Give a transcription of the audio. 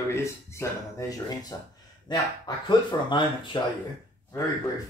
Is 7, and there's your answer. Now, I could for a moment show you, very briefly,